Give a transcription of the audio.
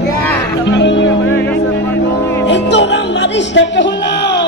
তোরা মারিস না কেহ।